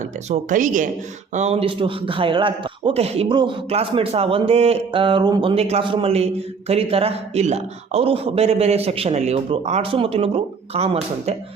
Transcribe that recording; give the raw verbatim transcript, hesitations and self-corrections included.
So ಕೈಗೆ ಆ, ಒಂದಿಷ್ಟು ಗಾಯಗಳಾಗ್ತವೆ. ಓಕೆ, ಇಬ್ಬರು ಕ್ಲಾಸ್ಮೇಟ್ಸ ಒಂದೇ ರೂಮ್, ಒಂದೇ ಕ್ಲಾಸ್ ರೂಮಲ್ಲಿ ಕಲಿತಾರ? ಇಲ್ಲ, ಅವರು ಬೇರೆ ಬೇರೆ ಸೆಕ್ಷನಲ್ಲಿ, ಒಬ್ಬರು ಆರ್ಟ್ಸು ಮತ್ತು ಇನ್ನೊಬ್ಬರು ಕಾಮರ್ಸ್ ಅಂತೆ.